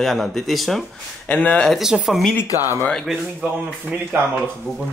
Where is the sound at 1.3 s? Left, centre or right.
Centre.